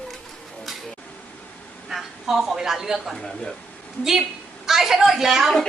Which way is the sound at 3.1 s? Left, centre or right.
Centre.